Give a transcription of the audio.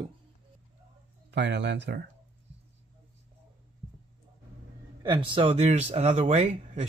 Final answer. And so there's another way.